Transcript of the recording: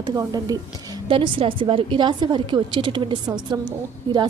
ఉండండి. ధనుసు రాశి వారు, ఈ రాశి వారికి వచ్చేటటువంటి సంవత్సరం ఈ రాశి.